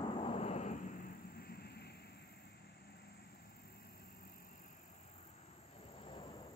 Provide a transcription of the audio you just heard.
(no speech)